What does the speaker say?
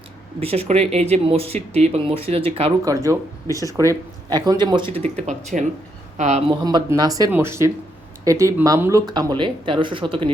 বিশেষ করে এই যে মসজিদটি এবং মসজিদের যে কারুকার্য, বিশেষ করে এখন যে মসজিদটি দেখতে পাচ্ছেন মোহাম্মদ নাসের মসজিদ, এটি মামলুক আমলে 1300 শতকে।